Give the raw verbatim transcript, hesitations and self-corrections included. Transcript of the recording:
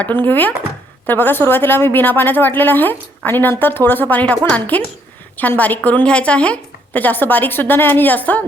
वाटून घेऊया. तर बघा, सुरुवातीला मी बिना पाण्याचं वाटलेलं आहे आणि नंतर थोडंसं पाणी टाकून आणखीन छान बारीक करून घ्यायचं आहे. तर जास्त बारीकसुद्धा नाही आणि जास्त.